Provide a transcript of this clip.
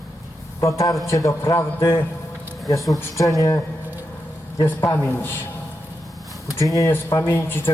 Dotarcie do prawdy, jest uczczenie, jest pamięć. Uczynienie z pamięci.